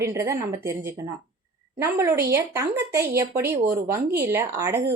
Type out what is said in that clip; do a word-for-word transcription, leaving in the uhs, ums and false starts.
அப்படின்றத நம்ம தெரிஞ்சுக்கணும். நம்மளுடைய தங்கத்தை எப்படி ஒரு வங்கியில் அடகு.